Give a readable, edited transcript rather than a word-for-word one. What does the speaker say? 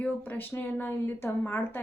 ಪ್ರಶ್ನೆಯನ್ನು ಇಲ್ಲಿ ಮಾಡ್ತಾ.